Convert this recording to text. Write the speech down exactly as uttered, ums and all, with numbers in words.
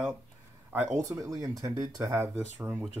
I ultimately intended to have this room with just